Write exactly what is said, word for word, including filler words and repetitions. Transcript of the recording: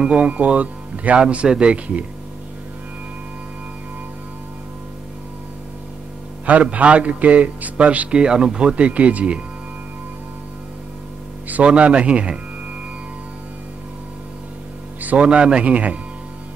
अंगों को ध्यान से देखिए। हर भाग के स्पर्श की अनुभूति कीजिए। सोना नहीं है, सोना नहीं है।